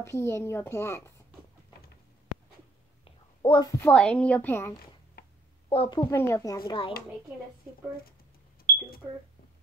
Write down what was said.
Pee in your pants. Or fart in your pants. Or poop in your pants, guys. I'm making a super duper.